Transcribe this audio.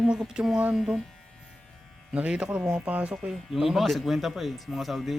Magkapit yung mga ano doon. Nakita ko na pumapasok eh. Yung iba nga, 50 pa eh, sa mga Saudi.